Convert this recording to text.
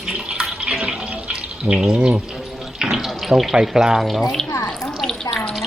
อืม ต้องไฟกลางเนาะ ใช่ค่ะ ต้องไฟกลาง